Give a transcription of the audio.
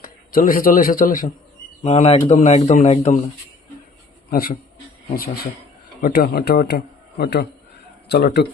চলে এসো, চলে এসো, চলে এসো। না না, একদম না, একদম না, একদম না। আসো আসো আসো, ওঠো ওঠো ওঠো ওঠো, চলো টুক।